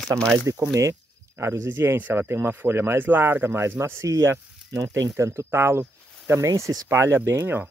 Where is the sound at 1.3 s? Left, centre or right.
Right.